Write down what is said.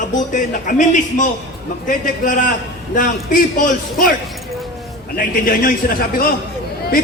Mabuti na kami mismo magdedeklara ng People's Court. Naintindihan nyo yung sinasabi ko?